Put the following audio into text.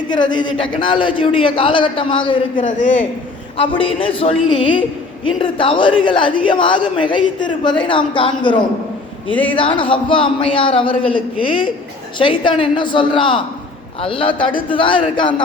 இருக்கிறது, இது டெக்னாலஜியுடைய காலகட்டமாக இருக்கிறது அப்படின்னு சொல்லி இன்று தவறுகள் அதிகமாக மிகைத்திருப்பதை நாம் காண்கிறோம். இதை தான் ஹவ்வா அம்மையார் அவர்களுக்கு ஷைத்தான் என்ன சொல்கிறான், அல்லாஹ் தடுத்து தான் இருக்கான் அந்த